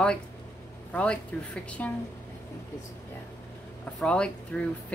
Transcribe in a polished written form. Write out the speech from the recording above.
Frolic Through Fiction, I think is, yeah. A Frolic Through.